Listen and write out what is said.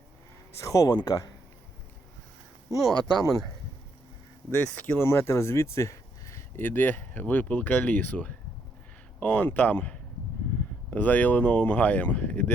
Схованка. Ну, а там он, десь кілометр звідси іде випилка лісу. Он там, за ялиновим гаєм, іде.